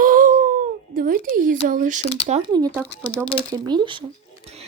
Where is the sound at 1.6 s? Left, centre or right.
Right.